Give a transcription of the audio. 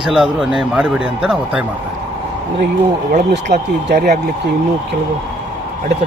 ಸಲ ಆದರೂ ಅನ್ಯಾಯ ಮಾಡಬೇಡಿ ಅಂತ ನಾವು ಒತ್ತಾಯ ಮಾಡ್ತಾ ಇದ್ದೀವಿ. ಅಂದರೆ ಇವು ಒಳ ಮೀಸಲಾತಿ ಜಾರಿ ಆಗಲಿಕ್ಕೆ ಇನ್ನೂ ಕೆಲವು ಅಡೆತಡೆ.